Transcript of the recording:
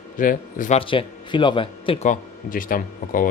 Że zwarcie chwilowe, tylko gdzieś tam około.